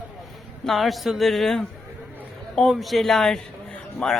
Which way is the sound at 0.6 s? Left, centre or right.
Centre.